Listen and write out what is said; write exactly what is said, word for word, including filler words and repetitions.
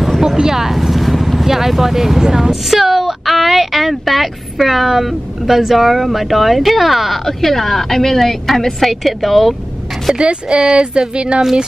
Popiah. Yeah, I bought it just now. So I am back from Bazaar Ramadan. Okay lah, okay lah. I mean, like, I'm excited though. This is the Vietnamese.